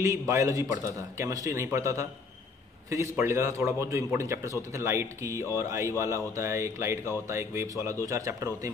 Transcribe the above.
Biology पढ़ता था, chemistry नहीं पढ़ता था, फिजिक्स पढ़ लेता था थोड़ा बहुत, जो इंपॉर्टेंट चैप्टर्स होते थे लाइट की और आई वाला होता है, एक लाइट का होता है, एक वेव्स वाला, 2-4 चैप्टर होते हैं।